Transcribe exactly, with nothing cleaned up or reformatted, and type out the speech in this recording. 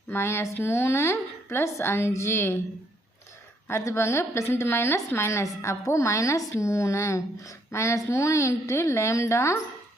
Minus மூணு plus அஞ்சு. அடுத்து பாருங்க, plus into minus minus. அப்போது மைனஸ் மூணு. மைனஸ் மூணு இன்ட்டு லேம்டா.